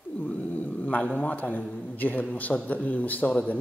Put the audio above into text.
معلومات عن الجهة المستوردة.